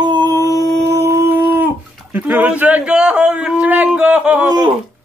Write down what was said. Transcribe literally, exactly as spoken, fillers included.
Shrek, go! Shrek, go!